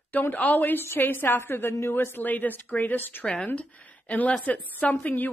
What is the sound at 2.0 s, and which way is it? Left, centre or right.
Speech, left.